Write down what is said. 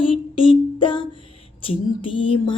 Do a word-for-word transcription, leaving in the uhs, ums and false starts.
ಇಟ್ಟಿದ್ದ ಚಿಂತಿ.